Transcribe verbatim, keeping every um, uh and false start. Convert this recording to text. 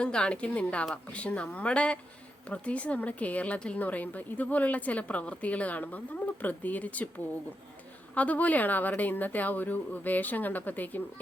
കാണിക്കുന്നുണ്ടാവാം. പക്ഷെ നമ്മുടെ, പ്രത്യേകിച്ച് നമ്മുടെ കേരളത്തിൽ എന്ന് പറയുമ്പോൾ ഇതുപോലുള്ള ചില പ്രവൃത്തികൾ കാണുമ്പോൾ നമ്മൾ പ്രതികരിച്ച് പോകും. അതുപോലെയാണ് അവരുടെ ഇന്നത്തെ ആ ഒരു വേഷം കണ്ടപ്പോഴത്തേക്കും.